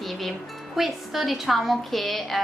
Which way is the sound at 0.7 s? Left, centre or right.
Centre.